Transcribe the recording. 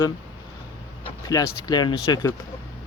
Plastiklerini söküp.